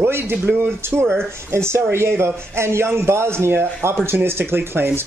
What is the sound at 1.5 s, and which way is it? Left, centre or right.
Speech, right.